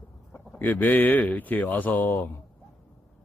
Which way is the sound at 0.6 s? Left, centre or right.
Left.